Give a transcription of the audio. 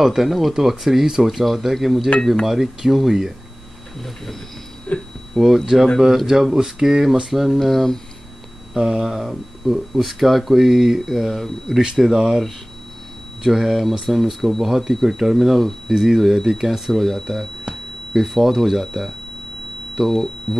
होता है ना, वो तो अक्सर यही सोच रहा होता है कि मुझे बीमारी क्यों हुई है। वो जब उसके मसलन उसका कोई रिश्तेदार जो है, मसलन उसको बहुत ही कोई टर्मिनल डिजीज़ हो जाती है, कैंसर हो जाता है, कोई फौत हो जाता है, तो।